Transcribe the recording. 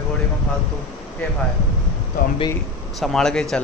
घोड़ी में फालतू के फायदा, तो हम भी संभाल के चल।